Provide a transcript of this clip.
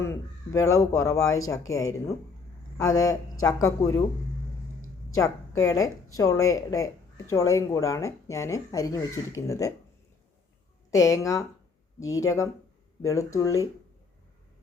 വിളവ് കുറവായ ചക്കയായിരുന്നു. അത് ചക്കക്കുരു, ചക്കയുടെ ചുളയും കൂടാണ് ഞാൻ അരിഞ്ഞു വച്ചിരിക്കുന്നത്. തേങ്ങ, ജീരകം, വെളുത്തുള്ളി.